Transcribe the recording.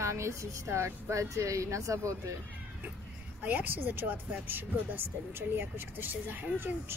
Jeździć tak bardziej na zawody. A jak się zaczęła twoja przygoda z tym? Czyli jakoś ktoś cię zachęcił, czy